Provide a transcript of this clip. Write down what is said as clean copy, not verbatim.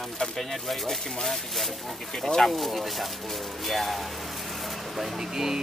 Tempenya 2 itu cimolnya 3.000 gitu dicampur. Oh, gitu campur. Ya. Cobain dikit.